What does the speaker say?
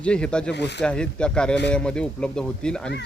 जे हिताच्या गोष्टी आहेत त्या कार्यालयामध्ये उपलब्ध होतील आणि.